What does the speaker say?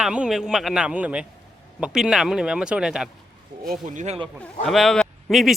น้ำมึงไหมกูมักอันน้ำมึงหน่อยไหม บักปิ้นน้ำมึงหน่อยไหมเอามาโชว์หน่อยจัด โอ้ผุนอยู่เทิงรถผุน เอาไปเอาไปมีพรี